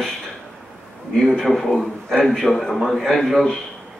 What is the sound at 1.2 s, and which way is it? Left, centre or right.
A man's voice, centre.